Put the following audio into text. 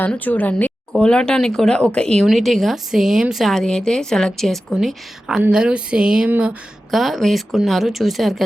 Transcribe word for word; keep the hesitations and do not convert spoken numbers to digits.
చూడండి. కోలాటానికి కూడా ఒక యూనిటీగా సేమ్ శారీ అయితే సెలెక్ట్ చేసుకుని అందరూ సేమ్గా వేసుకున్నారు. చూసారు కదా.